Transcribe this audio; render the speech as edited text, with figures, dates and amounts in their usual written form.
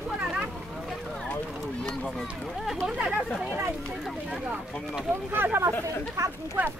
过来来。我们在这飞了，你飞不飞一个？我们看上面飞，他不过来。